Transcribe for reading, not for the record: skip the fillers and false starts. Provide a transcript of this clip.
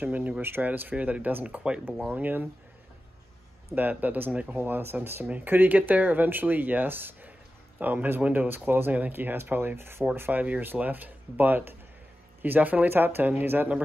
Him into a stratosphere that he doesn't quite belong in. That doesn't make a whole lot of sense to me. Could he get there eventually? Yes. His window is closing. I think he has probably 4 to 5 years left, but he's definitely top 10. He's at number